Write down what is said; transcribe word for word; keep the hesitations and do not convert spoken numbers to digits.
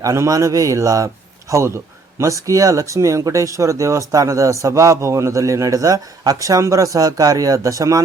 ಅನುಮಾನವೇ ಇಲ್ಲ. ಹೌದು, ಮಸ್ಕಿಯ ಲಕ್ಷ್ಮೀ ವೆಂಕಟೇಶ್ವರ ದೇವಸ್ಥಾನದ ಸಭಾಭವನದಲ್ಲಿ ನಡೆದ ಅಕ್ಷಾಂಬರ ಸಹಕಾರಿಯ ದಶಮಾನ.